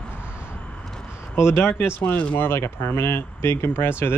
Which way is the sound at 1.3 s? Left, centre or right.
Left.